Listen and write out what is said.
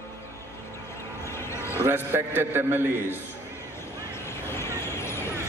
Respected MLAs,